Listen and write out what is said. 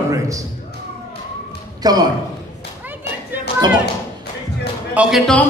Rodrigues. Come on. Come on. Okay, Tom.